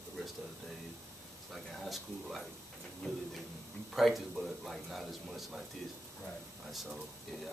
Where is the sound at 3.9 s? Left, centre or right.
Centre.